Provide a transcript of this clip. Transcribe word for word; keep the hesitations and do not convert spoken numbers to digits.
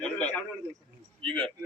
ಈಗ.